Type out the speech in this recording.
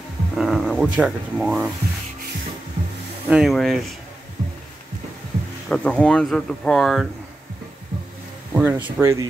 I don't know. We'll check it tomorrow. Anyways, got the horns ripped apart. We're going to spray these.